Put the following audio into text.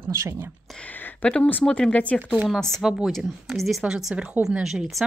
Отношения. Поэтому мы смотрим для тех, кто у нас свободен. Здесь ложится Верховная Жрица.